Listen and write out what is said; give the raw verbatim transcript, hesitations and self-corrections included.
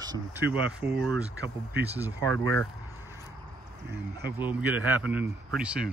Some two by fours, a couple pieces of hardware, and hopefully we'll get it happening pretty soon.